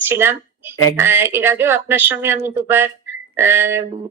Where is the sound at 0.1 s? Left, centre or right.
Centre.